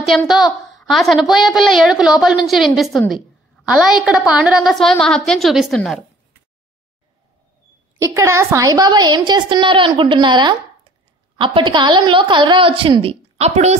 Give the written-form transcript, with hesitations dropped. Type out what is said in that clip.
మహత్యంతో ఆ చనిపోయిన పిల్ల ఏడుపు లోపల నుంచి వినిపిస్తుంది. అలా ఇక్కడ పాండురంగస్వామి మహత్యం చూపిస్తున్నారు. ఇక్కడ సాయిబాబా ఏం చేస్తున్నారు అనుకుంటున్నారా? అప్పటి కాలంలో కలరా వచ్చింది. అప్పుడు